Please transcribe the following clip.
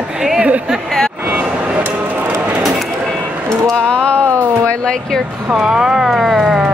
Wow, I like your car.